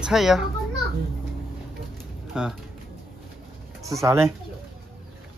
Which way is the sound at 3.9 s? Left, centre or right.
Centre.